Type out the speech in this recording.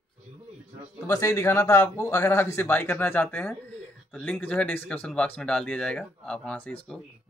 तो बस यही दिखाना था आपको। अगर आप इसे बाई करना चाहते हैं तो लिंक जो है डिस्क्रिप्शन बॉक्स में डाल दिया जाएगा, आप वहाँ से इसको।